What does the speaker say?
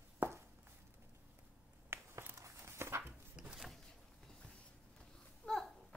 Look.